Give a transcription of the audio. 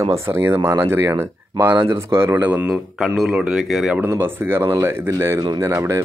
Bus ഇറങ്ങിയത് മാനാഞ്ചിറയാണ്. മാനാഞ്ചിറ സ്ക്വയറിലൂടെ വന്നു കണ്ണൂർ റോഡിലേക്ക് കയറി. അവിടെ നിന്ന് ബസ് കയറാന്നുള്ള ഇതില്ലായിരുന്നു. ഞാൻ അവിടെ.